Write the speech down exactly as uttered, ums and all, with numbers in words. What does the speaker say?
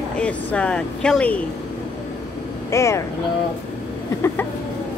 Is uh, Kelly there. Hello.